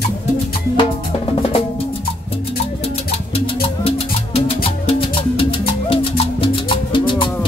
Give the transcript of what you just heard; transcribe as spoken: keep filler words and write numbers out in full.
(no speech)